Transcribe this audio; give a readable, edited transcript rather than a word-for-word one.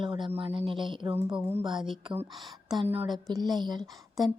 மனநிலை ரொம்பவும் பாதிக்கும். தன்னோட பிள்ளைகள் தன்.